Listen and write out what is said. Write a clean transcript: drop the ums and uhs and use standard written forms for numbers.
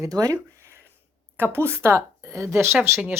Відварю. Капуста дешевше, ніж.